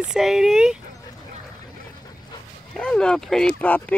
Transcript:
Sadie. Hello, pretty puppy.